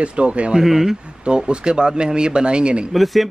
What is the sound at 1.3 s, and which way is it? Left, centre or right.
A man's voice, right.